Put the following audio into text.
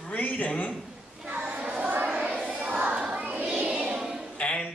Reading. And.